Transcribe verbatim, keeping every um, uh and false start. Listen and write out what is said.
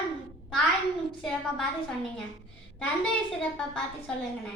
தாயின் சிறப்பை பார்த்து சொன்னீங்க, தந்தை சிறப்பை பார்த்து சொல்லுங்களேன்.